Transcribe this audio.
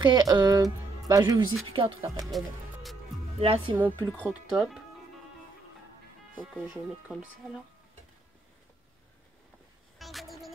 Après, bah, je vais vous expliquer un truc après. Mais bon. Là, c'est mon pull crop top. Donc, je vais mettre comme ça, là.